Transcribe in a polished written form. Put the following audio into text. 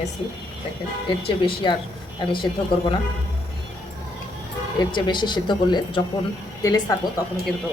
দেখেন, এর চেয়ে বেশি আর আমি সেদ্ধ করব না। এর চেয়ে বেশি সেদ্ধ করলে যখন তেলে ছাড়বো তখন কিন্তু।